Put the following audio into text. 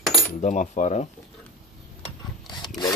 Îl dăm afară. Și îl băgăm.